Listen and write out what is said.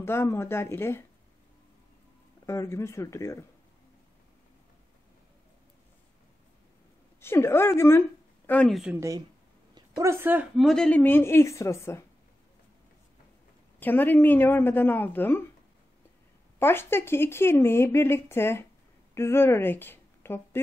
Da model ile örgümü sürdürüyorum. Şimdi örgümün ön yüzündeyim. Burası modelimin ilk sırası. Kenar ilmeğini örmeden aldım. Baştaki iki ilmeği birlikte düz örerek topluyorum.